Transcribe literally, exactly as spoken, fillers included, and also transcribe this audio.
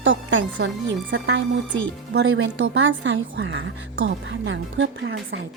ตกแต่งสวนหินสไตล์มูจิ บริเวณตัวบ้านซ้ายขวา ก่อผนังเพื่อพรางสาย